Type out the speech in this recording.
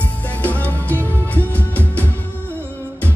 แต่ความจริงคือ